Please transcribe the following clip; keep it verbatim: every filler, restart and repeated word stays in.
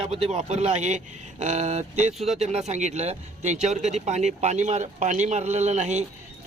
यामध्ये वापरलं आहे, अ, ते सुद्धा त्यांना सांगितलं. त्यांच्यावर कधी पाणी पाणी मार पाणी मारलेलं नाही.